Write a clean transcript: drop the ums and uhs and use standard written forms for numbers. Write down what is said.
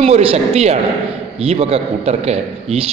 ഒരു ശക്തിയാണ്. ഈ വക കൂട്ടർക്ക്.